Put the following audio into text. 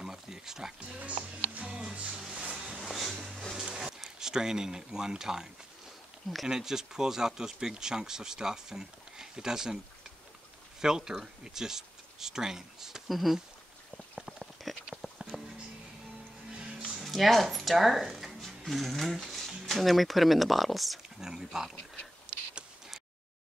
Of the extractor. Straining it one time. Okay. And it just pulls out those big chunks of stuff, and it doesn't filter, it just strains. Mm-hmm. Okay. Yeah, it's dark. Mm-hmm. And then we put them in the bottles. And then we bottle it.